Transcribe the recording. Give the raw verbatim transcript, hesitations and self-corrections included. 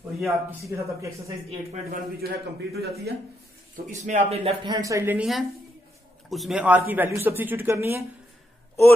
और ये आप इसी के साथ आपकी exercise eight point one भी जो है कंप्लीट हो जाती है। तो इसमें आपने left hand side लेनी है, उसमें आर की वैल्यू सब्स्टिट्यूट करनी है। और।